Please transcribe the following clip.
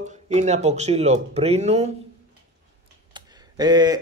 Είναι από ξύλο πρίνου.